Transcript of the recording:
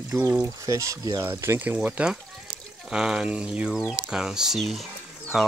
Do fetch their drinking water, and you can see how.